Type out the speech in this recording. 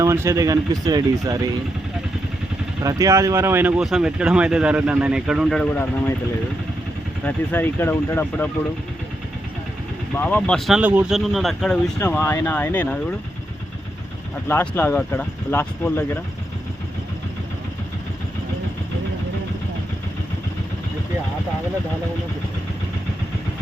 మనిషి అయితే కనిపిస్తలేడు ఈసారి. ప్రతి ఆదివారం ఆయన కోసం వెతకడం అయితే జరుగుతుంది. ఆయన ఎక్కడ ఉంటాడో కూడా అర్థమవుతలేదు. ప్రతిసారి ఇక్కడ ఉంటాడు అప్పుడప్పుడు. బాబా బస్ స్టాండ్లో కూర్చొని ఉన్నాడు అక్కడ, చూసినావా? ఆయనేనా చూడు, అటు లాస్ట్ లాగా అక్కడ లాస్ట్ పోల్ దగ్గర. ఆట ఆగలే.